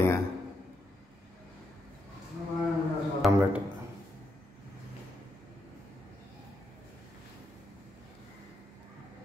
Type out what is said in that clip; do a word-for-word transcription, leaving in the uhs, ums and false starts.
Omelette.